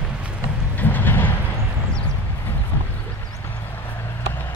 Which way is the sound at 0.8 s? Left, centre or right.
Left.